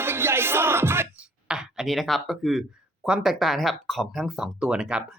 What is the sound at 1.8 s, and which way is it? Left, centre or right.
Speech, centre.